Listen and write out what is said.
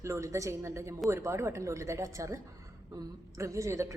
ലോലിത ചെയ്യുന്നുണ്ട്. ഞാൻ ഒരുപാട് വട്ടം ലോലിതയുടെ അച്ചാർ റിവ്യൂ ചെയ്തിട്ടുണ്ട്.